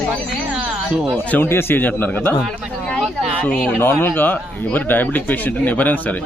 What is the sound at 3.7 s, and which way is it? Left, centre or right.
A man's voice, left.